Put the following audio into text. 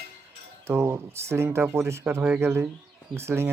তো সিলিংটা পরিষ্কার হয়ে গেলেই সিলিংয়ে।